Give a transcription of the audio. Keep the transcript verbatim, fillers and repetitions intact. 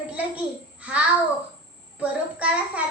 म्हटलं की हा परोपकारासारखा.